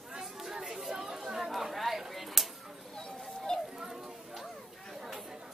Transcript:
All right, Brandon.